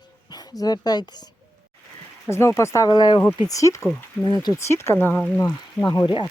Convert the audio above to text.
Звертайтесь. Знов поставила його під сітку. У мене тут сітка на горі, а